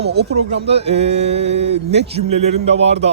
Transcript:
Ama o programda net cümlelerinde vardı.